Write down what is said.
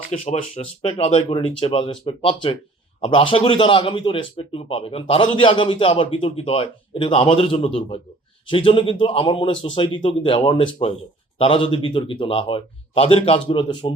আজকে সবাই রেসপেক্ট আদায় করে নিচ্ছে বা রেসপেক্ট পাচ্ছে, আমরা আশা করি তারা আগামীতেও রেসপেক্টটুকু পাবে। কারণ তারা যদি আগামীতে আবার বিতর্কিত হয়, এটা কিন্তু আমাদের জন্য দুর্ভাগ্য। সেই জন্য কিন্তু আমার মনে হয় সোসাইটিতেও কিন্তু অ্যাওয়ারনেস প্রয়োজন। তারা যদি বিতর্কিত না হয়, তাদের কাজগুলোতে।